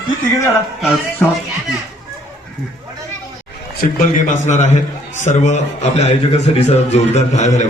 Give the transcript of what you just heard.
ती तिकीट काढा. Simple game असणार आहे. सर्व आपल्या आयोजकांसाठी सर जोरदार टाळ्या झाल्या.